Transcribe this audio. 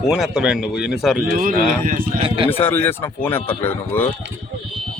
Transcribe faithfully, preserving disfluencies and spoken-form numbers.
Phone ఎత్తవేండి నువ్వు? ఎన్నిసార్లు చేసినా ఎన్నిసార్లు చేసినా ఫోన్ ఎత్తట్లేదు నువ్వు.